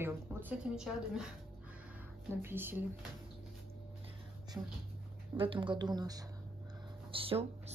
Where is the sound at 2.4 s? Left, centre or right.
Centre.